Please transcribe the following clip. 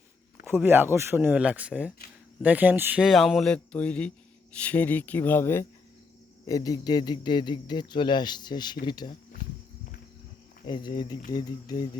খুবই আকর্ষণীয় লাগছে। দেখেন সেই আমলের তৈরি সিঁড়ি কিভাবে এদিক দিয়ে এদিক দিয়ে এদিক দিয়ে চলে আসছে সিঁড়িটা, এই যে এদিক দিয়ে এদিক দিয়ে এদিক।